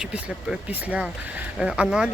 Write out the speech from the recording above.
Після аналізу.